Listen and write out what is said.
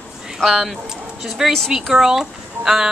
She's a very sweet girl.